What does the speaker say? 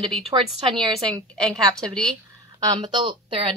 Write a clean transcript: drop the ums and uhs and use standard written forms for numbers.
To be towards 10 years in captivity, but they're a